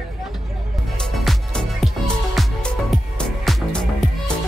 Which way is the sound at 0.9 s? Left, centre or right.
Centre.